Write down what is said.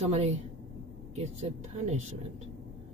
Somebody gets a punishment.